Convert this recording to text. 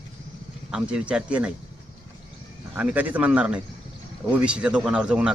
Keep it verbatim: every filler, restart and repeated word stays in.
आमचे विचार ते नाही. आम्ही कधीच म्हणणार नाही ओबीसीच्या दुकानावर जाऊ नका.